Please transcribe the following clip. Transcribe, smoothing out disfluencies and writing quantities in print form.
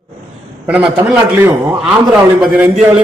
இப்போ நம்ம தமிழ்நாட்டிலையும் ஆந்திராவிலையும் பார்த்தீங்கன்னா இந்தியாவிலேயே.